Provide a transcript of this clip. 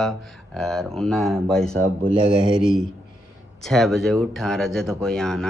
और उन्हें भाई साहब बोल्या गए हेरी 6 बजे उठा, रजे तो कोई यहाँ ना।